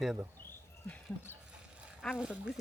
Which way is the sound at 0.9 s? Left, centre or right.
Left.